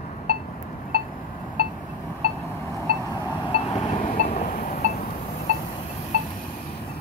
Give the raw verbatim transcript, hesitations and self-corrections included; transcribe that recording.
(no speech)